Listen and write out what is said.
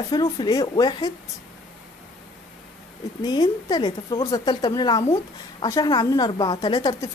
اقفله في الايه 1 2 3 في الغرزه الثالثة من العمود، عشان إحنا عاملين 4 3 ارتفاع.